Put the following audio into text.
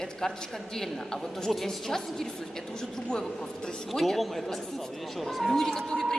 Эта карточка отдельно. А вот то, что Вот я сейчас интересуюсь, это уже другой вопрос, который сегодня Кто вам это сказал? Я еще раз Люди, которые